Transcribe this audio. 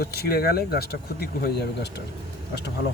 ছিঁড়ে গেলে গাছটা ক্ষতি হয়ে যাবে, গাছটা ভালো।